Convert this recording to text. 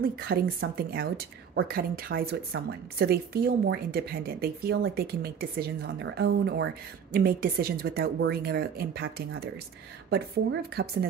Cutting something out or cutting ties with someone. So they feel more independent. They feel like they can make decisions on their own or make decisions without worrying about impacting others. But Four of Cups in the